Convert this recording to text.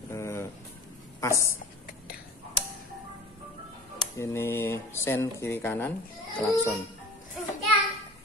Pas. Ini sen kiri kanan, klakson.